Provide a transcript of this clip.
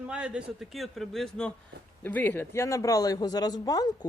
Має десь отакий от приблизно вигляд. Я набрала його зараз в банку.